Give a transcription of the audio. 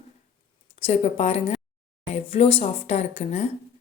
So இப்போ பாருங்கள் எவ்வளோ சாஃப்டாக இருக்குன்னு.